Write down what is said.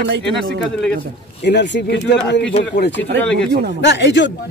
NRC কাজে লেগেছে। NRC বিরুদ্ধে আপনাদের ভোট পড়েছে। কিছুটা লেগেছে। না, এই যে।